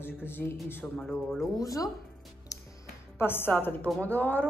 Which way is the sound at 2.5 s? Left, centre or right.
Left.